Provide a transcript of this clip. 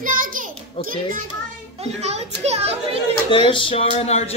Vlogging. Okay. There's Shar and RJ.